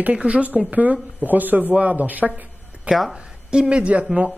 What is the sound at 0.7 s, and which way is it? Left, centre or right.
Speech, right.